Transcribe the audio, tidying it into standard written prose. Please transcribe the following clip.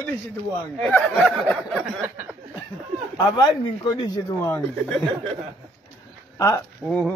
Nkodishiti wangi. Avani ni nkodishiti wangi.